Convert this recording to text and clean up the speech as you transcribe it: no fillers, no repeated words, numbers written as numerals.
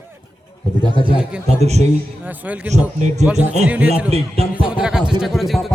কিন্তু দেখা যাক তাদের সেই সোহেল কিন্তু স্বপ্নের যে বল কিন্তু ফিরিয়ে নিয়েছিল, লাভলি ডান পা নিজের মধ্যে রাখার চেষ্টা করেছে, কিন্তু।